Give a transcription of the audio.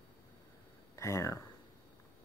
Damn.